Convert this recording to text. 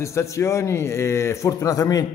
Sensazioni e fortunatamente.